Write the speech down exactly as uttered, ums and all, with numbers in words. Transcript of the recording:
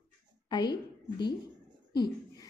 I D E.